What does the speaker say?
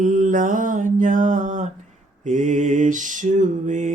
ഞാൻ യേശുവേ.